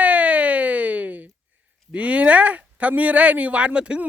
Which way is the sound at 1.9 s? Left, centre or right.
Right.